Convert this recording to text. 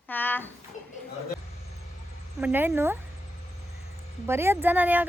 हा. मंडळींनो, बऱ्याच जणांनी.